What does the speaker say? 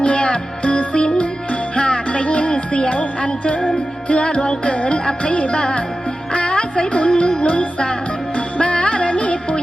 งียบถือศีลหากได้ยินเสียงอัญเชิญเทื่อล่วงเกินอภัยบ้าง อาศัยบุญหนุนสร้างบารมีปู่